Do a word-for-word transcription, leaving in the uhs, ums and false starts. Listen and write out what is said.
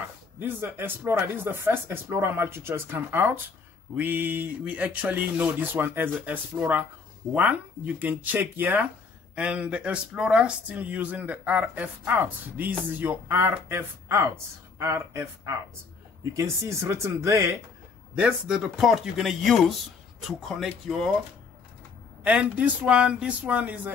This is the Explorer. This is the first Explorer MultiChoice come out. We, we actually know this one as the Explorer one. You can check here. And the Explorer still using the R F out. This is your R F out. R F out. You can see it's written there. That's the, the port you're gonna use to connect your. And this one, this one is an